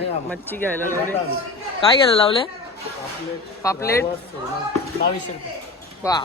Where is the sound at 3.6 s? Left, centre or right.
Centre.